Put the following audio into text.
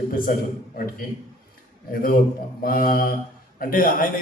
చెప్పేశారు వాటికి. ఏదో మా అంటే ఆయన.